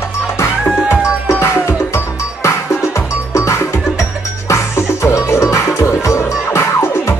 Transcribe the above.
(no speech)